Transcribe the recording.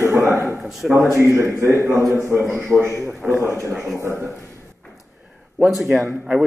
Przekonani. Mam nadzieję, że i Wy, planując swoją przyszłość, rozważycie naszą ofertę. Once again, I wish